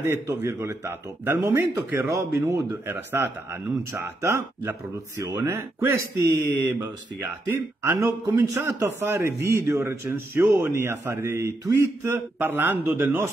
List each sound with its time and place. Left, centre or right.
0.0 s a man's voice: right
1.6 s a man's voice: right
2.3 s a man's voice: right
2.9 s a man's voice: right
12.4 s a man's voice: right